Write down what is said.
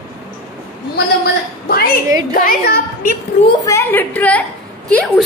मतलब भाई गाइस आप ये प्रूफ है लिटरल कि।